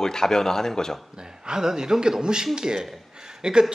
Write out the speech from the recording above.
다변화하는 거죠. 네. 아, 난 이런 게 너무 신기해. 그러니까.